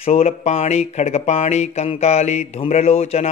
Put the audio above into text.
Shulpani खड्गपाणि Kankali धूम्रलोचना।